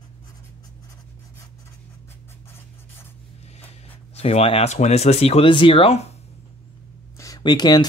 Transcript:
So we want to ask, when is this equal to 0? We can